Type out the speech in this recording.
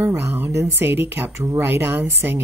Around, and Sadie kept right on singing.